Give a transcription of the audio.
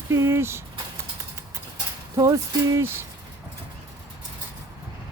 Tostiş. Tostiş.